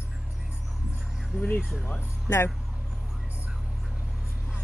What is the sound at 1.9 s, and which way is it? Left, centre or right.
Speech, left.